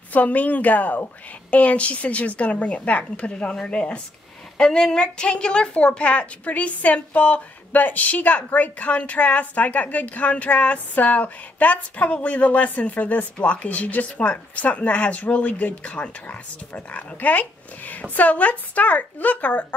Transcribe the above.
Flamingo. And she said she was going to bring it back and put it on her desk. And then rectangular 4-patch, pretty simple, but she got great contrast. I got good contrast. So that's probably the lesson for this block, is you just want something that has really good contrast for that, okay? So let's start. Look, our